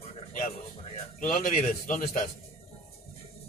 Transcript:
Ya, pues. ¿Tú dónde vives? ¿Dónde estás?